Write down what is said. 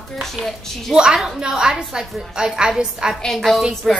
She just well, I don't know. I just I think